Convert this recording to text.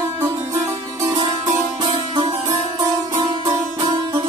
(no speech)